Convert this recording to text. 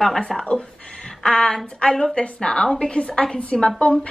About myself. And I love this now because I can see my bump.